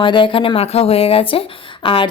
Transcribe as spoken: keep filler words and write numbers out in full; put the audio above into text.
ময়দা এখানে মাখা হয়ে গেছে। আর।